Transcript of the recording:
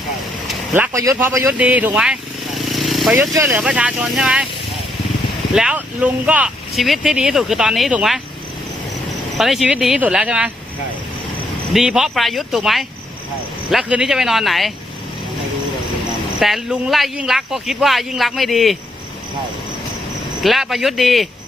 รักประยุทธ์เพราะประยุทธ์ดีถูกไหม ประยุทธ์ช่วยเหลือประชาชนใช่ไหม แล้วลุงก็ชีวิตที่ดีที่สุดคือตอนนี้ถูกไหม ตอนนี้ชีวิตดีที่สุดแล้วใช่ไหม ใช่ ดีเพราะประยุทธ์ถูกไหม ใช่ แล้วคืนนี้จะไปนอนไหน ไม่รู้เลย แต่ลุงไล่ยิ่งรักษณ์เพราะคิดว่ายิ่งรักษณ์ไม่ดี ใช่ และประยุทธ์ดี